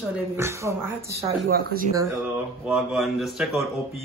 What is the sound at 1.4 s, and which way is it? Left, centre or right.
Speech, right.